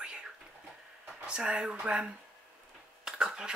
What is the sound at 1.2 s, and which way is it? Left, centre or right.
Speech, centre.